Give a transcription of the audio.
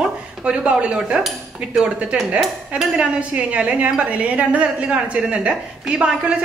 ഒരു ബൗളിലോട്ട് ഇട്ട് കൊടുത്തിട്ടുണ്ട്. അതെന്തിനാന്ന് വെച്ച് കഴിഞ്ഞാൽ ഞാൻ പറഞ്ഞില്ലേ, ഞാൻ രണ്ട് തരത്തിൽ കാണിച്ചിരുന്നുണ്ട്. ഈ ബാക്കിയുള്ള